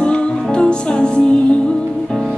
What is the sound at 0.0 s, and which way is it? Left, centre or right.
Music, left.